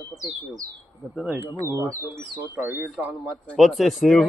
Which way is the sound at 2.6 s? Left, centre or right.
Right.